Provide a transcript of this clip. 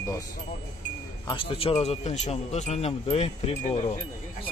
Дос. 84 ҳазор нишон додааст. Ман намудои приборо.